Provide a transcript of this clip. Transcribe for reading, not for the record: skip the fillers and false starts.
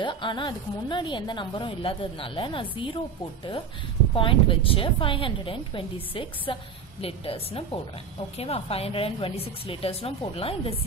ஆனால் அதுக்கு முன்னாடி எந்த நம்பரும் இல்லாததுனால நான் 0 போட்டு பாயிண்ட் வச்சு 526 லிட்டர்ஸ்னு போடுறேன். ஓகேவா? 526 லிட்டர்ஸ்னு போடலாம். இந்த